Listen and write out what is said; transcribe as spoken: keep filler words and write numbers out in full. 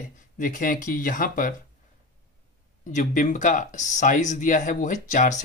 देखें कि यहाँ पर जो बिंब का साइज दिया है वो है चार।